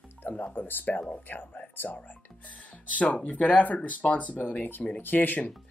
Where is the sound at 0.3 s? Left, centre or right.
Left.